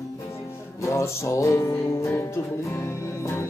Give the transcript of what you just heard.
Your soul to bleed.